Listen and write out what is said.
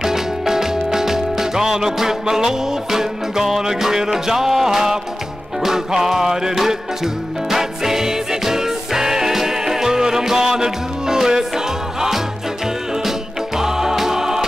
Gonna quit my loafing, gonna get a job, work hard at it too. That's easy to say, but I'm gonna do it. So hard to do.